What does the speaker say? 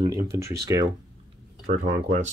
Infantry scale for Conquest.